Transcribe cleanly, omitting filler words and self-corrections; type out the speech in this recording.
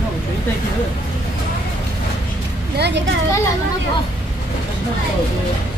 Nữa chỉ có.